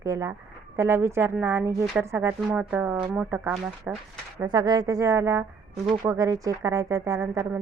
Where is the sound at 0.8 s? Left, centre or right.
Right.